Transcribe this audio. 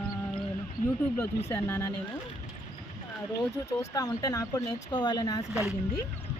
యూట్యూబ్లో చూశాను నాన్న. నేను రోజు చూస్తూ ఉంటే నాకు కూడా నేర్చుకోవాలని ఆశ కలిగింది.